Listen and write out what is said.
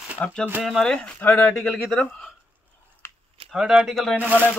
अब चलते हैं हमारे थर्ड आर्टिकल की तरफ। थर्ड आर्टिकल रहने वाला है।